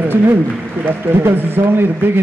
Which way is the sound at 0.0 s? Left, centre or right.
Right.